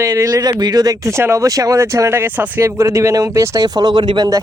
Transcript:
Related video দেখতে চান, অবশ্যই আমাদের চ্যানেলটাকে সাবস্ক্রাইব করে দিবেন এবং পেজটাকে ফলো করে দিবেন।